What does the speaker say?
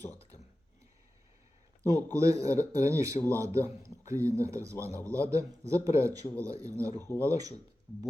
Ну, коли раніше влада України, так звана влада, заперечувала і вона рахувала, що